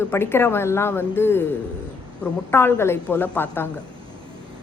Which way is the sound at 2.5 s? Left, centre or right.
Centre.